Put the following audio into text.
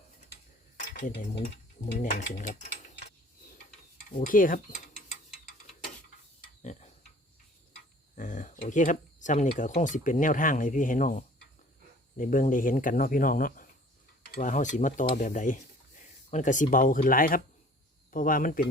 เฮ็ดให้หมุนหมุนแน่นขึ้นครับ โอเคครับ เนี่ย โอเคครับซ้ำนี่ก็คงสิเป็นแนวทางให้พี่ให้น้อง ได้เบิ่งได้เห็นกันเนาะพี่น้องเนาะ ว่าเฮาสิมาต่อแบบใด มันก็สิเบาขึ้นหลายครับ เพราะว่ามันเป็น